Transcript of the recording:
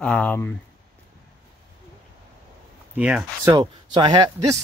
Yeah, so I have this.